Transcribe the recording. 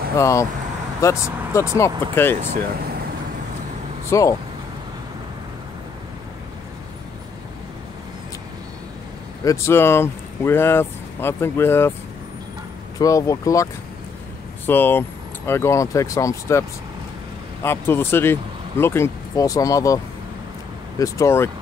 That's not the case here. So it's I think we have 12 o'clock. So I'm gonna take some steps up to the city, looking for some other historic